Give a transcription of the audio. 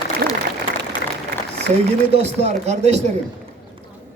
Sevgili dostlar, kardeşlerim.